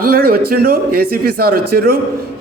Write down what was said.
Already వచ్చిండు, ACP sir వచ్చిర్రు.